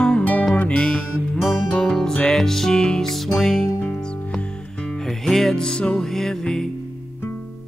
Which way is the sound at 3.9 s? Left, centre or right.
Centre.